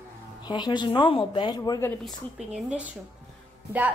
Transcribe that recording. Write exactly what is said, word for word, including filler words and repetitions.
Yeah, here's a normal bed. We're gonna be sleeping in this room. That.